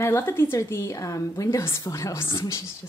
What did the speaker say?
I love that these are the Windows photos, which is just